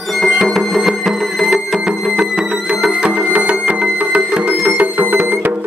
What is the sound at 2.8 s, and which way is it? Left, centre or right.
Music, right.